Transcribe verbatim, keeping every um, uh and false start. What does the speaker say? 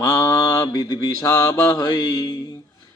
মা বিদ্বিষাবহৈ।